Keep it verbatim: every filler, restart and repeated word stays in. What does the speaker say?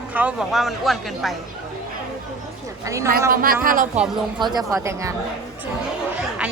เขาบอกว่ามันอ้วนเกินไป อันนี้น้อง หมายความว่าถ้าเราผอมลงเขาจะขอแต่งงาน อัน